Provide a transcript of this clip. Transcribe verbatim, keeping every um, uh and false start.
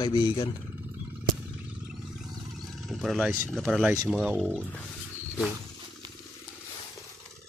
Kaibigan. Nagparalyze, na-paralyze yung mga uod. Ito.